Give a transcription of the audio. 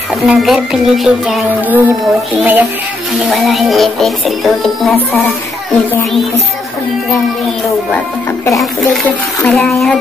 अपना घर पे लेके जाएंगे। बहुत ही मजा आने वाला है। ये देख सकते हो कितना सारा मिल गया है, सबको लेके जाएंगे हम लोग। अगर आपको देख के मजा आया।